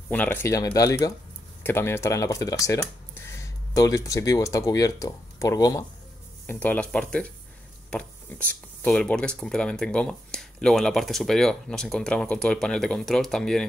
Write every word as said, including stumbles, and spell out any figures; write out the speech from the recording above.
Una rejilla metálica que también estará en la parte trasera. Todo el dispositivo está cubierto por goma en todas las partes, todo el borde es completamente en goma. Luego en la parte superior nos encontramos con todo el panel de control, también.